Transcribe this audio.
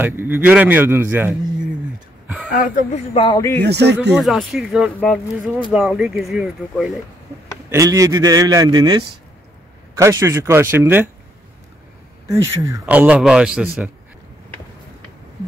Göremiyordunuz yani. Ağzımız bağlı, sözümüz açık, bağımız bağlı geziyorduk öyle. 57'de evlendiniz. Kaç çocuk var şimdi? 5 çocuk. Allah bağışlasın.